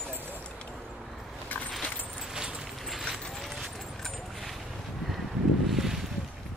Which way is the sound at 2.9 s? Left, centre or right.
Centre.